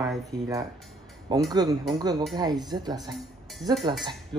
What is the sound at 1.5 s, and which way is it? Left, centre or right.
Speech, centre.